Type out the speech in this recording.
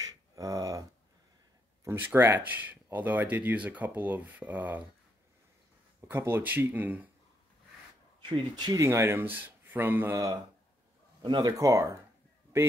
from scratch. Although I did use a couple of cheating items from another car.